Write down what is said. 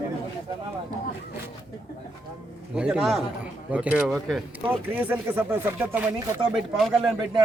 ఓకేనా? Okay okay. క్రియాశీలక సభ్యత్వం అని కొత్తగా పెట్టి పవన్ కళ్యాణ్ పెట్టిన.